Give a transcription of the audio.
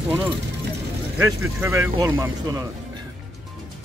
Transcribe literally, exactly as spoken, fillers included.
Onun heç bir köməyi olmamışdı ona.